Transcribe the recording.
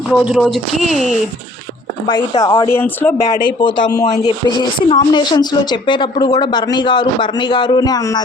రోజు రోజుకి బయట ఆడియన్స్లో బ్యాడ్ అయిపోతాము అని చెప్పేసి నామినేషన్స్లో చెప్పేటప్పుడు కూడా భరణి గారు భరణి గారు అని అన్నది.